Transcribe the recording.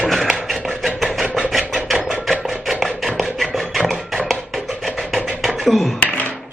Oh.